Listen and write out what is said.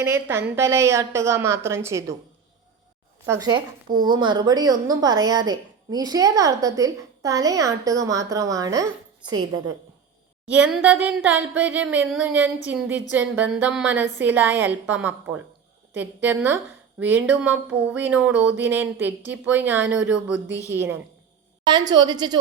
തൻതലയാട്ടുക മാത്രം ചെയ്തു. പക്ഷേ പൂവ് മറുപടിയൊന്നും പറയാതെ നിഷേധാർത്ഥത്തിൽ തലയാട്ടുക മാത്രമാണ് ചെയ്തത്. എന്തതിൻ താൽപര്യം എന്നു ഞാൻ ചിന്തിച്ചെൻ ബന്ധം മനസ്സിലായി അല്പമപ്പോൾ. തെറ്റെന്ന് വീണ്ടുമ പൂവിനോടോതിനേൻ തെറ്റിപ്പോയി ഞാനൊരു ബുദ്ധിഹീനൻ. താൻ ചോദിച്ച.